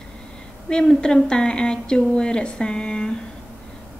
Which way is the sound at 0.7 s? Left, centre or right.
Centre.